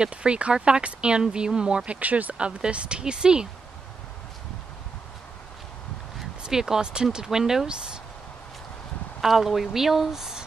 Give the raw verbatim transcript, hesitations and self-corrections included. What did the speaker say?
Get the free Carfax and view more pictures of this T C. This vehicle has tinted windows, alloy wheels,